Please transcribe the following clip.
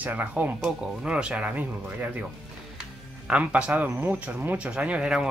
Se rajó un poco, no lo sé ahora mismo, porque ya os digo, han pasado muchos, muchos años.